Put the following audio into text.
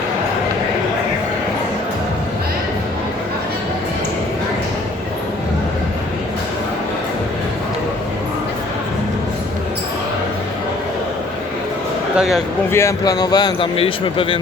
Tak jak mówiłem, planowałem, tam mieliśmy pewien